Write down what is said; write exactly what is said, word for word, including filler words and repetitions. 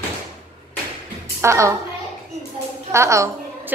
Uh-oh. Uh-oh.